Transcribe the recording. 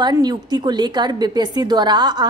पर नियुक्ति को लेकर बीपीएससी द्वारा।